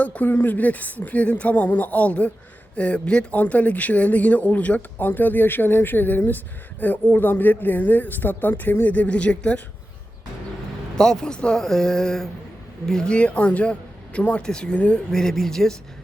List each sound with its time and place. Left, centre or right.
0.0 s speech: left
10.9 s speech: centre
15.1 s speech: centre